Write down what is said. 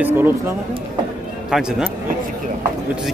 Olyapsizlarmi? Qanchadan? 32.